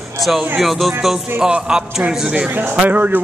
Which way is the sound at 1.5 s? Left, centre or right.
Centre.